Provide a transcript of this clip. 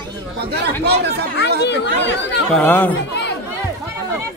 Cuando eras pobre, sapo, ibas a pescar. Ajá.